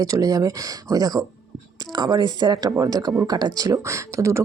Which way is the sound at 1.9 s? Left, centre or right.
Right.